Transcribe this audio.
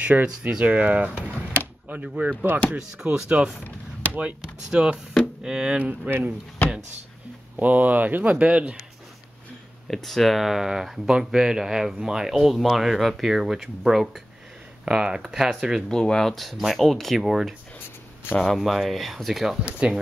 Shirts, these are underwear, boxers, cool stuff, white stuff, and random pants. Well, here's my bed. It's a bunk bed. I have my old monitor up here, which broke. Capacitors blew out. My old keyboard. My, what's it called? Thing.